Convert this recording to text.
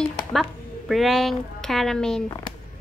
Bắp rang caramel.